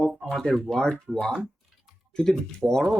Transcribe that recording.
আমাদের word one যদি বড়।